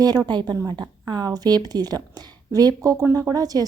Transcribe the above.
వేరే టైప్ అనమాట. వేపు తీయడం, వేపుకోకుండా కూడా.